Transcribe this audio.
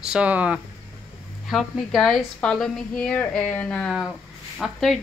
So help me guys, follow me here, and after